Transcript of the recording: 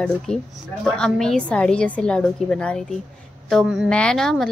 लाडू की। तो अब मैं ये साड़ी जैसे लाडू की बना रही थी। तो मैं ना।